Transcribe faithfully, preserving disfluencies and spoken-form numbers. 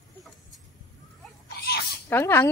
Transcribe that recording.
Cẩn thận.